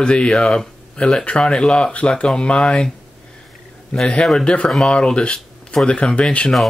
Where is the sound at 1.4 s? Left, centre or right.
Centre.